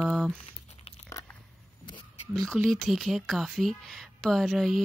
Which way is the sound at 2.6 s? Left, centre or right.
Centre.